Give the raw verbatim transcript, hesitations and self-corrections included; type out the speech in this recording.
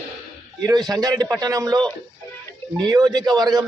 ఈరోజు సంగారెడ్డి పట్టణంలో నియోజకవర్గం.